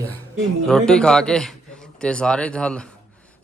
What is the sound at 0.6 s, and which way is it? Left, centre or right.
A man's voice, centre.